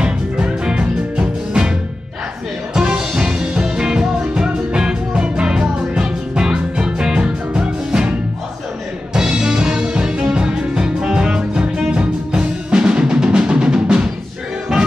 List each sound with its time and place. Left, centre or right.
0.0 s music: right
2.7 s music: right
11.9 s drum: right